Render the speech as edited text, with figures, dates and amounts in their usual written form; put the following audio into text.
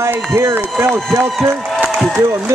Here at Bell Shelter to do a